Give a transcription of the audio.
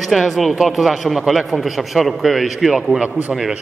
Istenhez való tartozásomnak a legfontosabb sarokkövei is kialakulnak 20 éves.